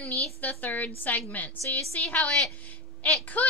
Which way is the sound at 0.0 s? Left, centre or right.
Left.